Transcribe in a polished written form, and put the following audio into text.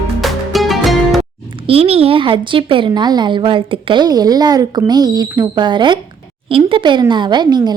இனிய ஹஜ்ஜி பெருநாள் நல்வாழ்த்துக்கள் எல்லாருக்குமே. ஈத் முபாரக். இந்த பெருநாவை நீங்கள்